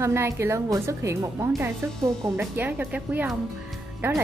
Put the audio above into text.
Hôm nay Kỳ Lân vừa xuất hiện một món trang sức vô cùng đắt giá cho các quý ông. Đó là.